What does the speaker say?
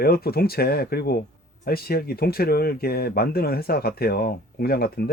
에어프 동체 그리고 RC 헬기 동체를 이렇게 만드는 회사 같아요. 공장 같은데.